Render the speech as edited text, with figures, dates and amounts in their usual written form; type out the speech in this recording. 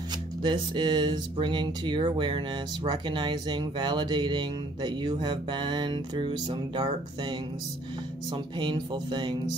This is bringing to your awareness, recognizing, validating that you have been through some dark things, some painful things.